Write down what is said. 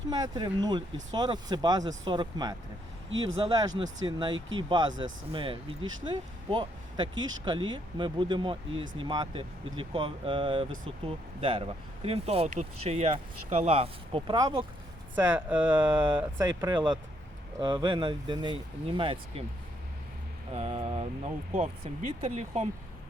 Метрів, 0 і 40 — це базис 40 метрів. І в залежності, на який базис ми відійшли, по такій шкалі ми будемо і знімати висоту дерева. Крім того, тут ще є шкала поправок. Цей прилад винайдений німецьким науковцем Бітерліхом.